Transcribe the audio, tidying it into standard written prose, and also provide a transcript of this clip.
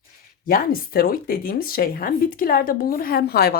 Yani steroid dediğimiz şey hem bitkilerde bulunur hem hayvan.